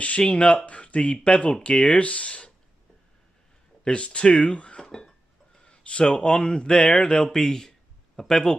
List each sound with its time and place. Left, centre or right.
0.3 s speech: left
3.8 s speech: left
4.8 s a sound: centre
5.6 s speech: left
7.3 s speech: centre